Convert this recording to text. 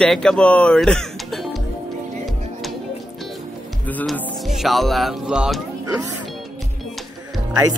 Check aboard. This is Shalan vlog. Ice.